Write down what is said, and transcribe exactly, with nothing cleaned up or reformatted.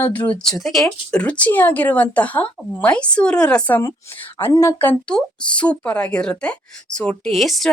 ಅದ್ರ ಜೊತೆಗೆ ರುಚಿಯಾಗಿರುವಂತಹ ಮೈಸೂರು ರಸಂ ಅನ್ನಕ್ಕಂತೂ ಸೂಪರ್ ಆಗಿರುತ್ತೆ. So taste.